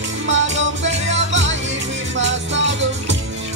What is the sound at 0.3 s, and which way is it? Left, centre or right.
Music, right.